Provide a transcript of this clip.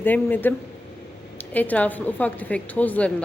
Demledim. Etrafın ufak tefek tozlarını